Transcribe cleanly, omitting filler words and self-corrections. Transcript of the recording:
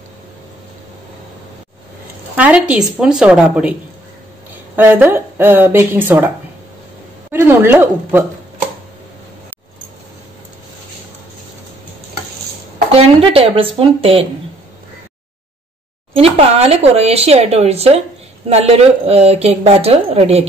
അര ടീസ്പൂൺ സോഡാപ്പൊടി, അതായത് baking soda, ഒരു നുള്ള് ഉപ്പ്, 2 ടേബിൾ സ്പൂൺ തേൻ. ഇനി പാല് കുറേശ്ശെയായിട്ട് ഒഴിച്ച് നല്ലൊരു കേക്ക് ബാറ്റർ റെഡിയാക്കി.